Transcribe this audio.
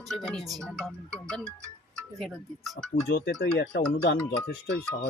সেটা নিচ্ছি না, গভর্নমেন্টকে অনুদান ফেরত দিচ্ছি। পুজোতে তো এই একটা অনুদান যথেষ্টই সহায়ক।